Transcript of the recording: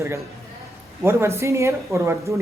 ஒருவர் சீனியர், ஒருவர் ஜூனியர்.